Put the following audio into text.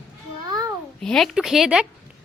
হ্যাঁ, একটু খেয়ে দেখ।